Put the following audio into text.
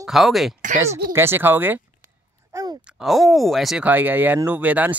खाओगे? कैसे खाओगे? ओ ऐसे खाएगा ये अन्नू वेदांश।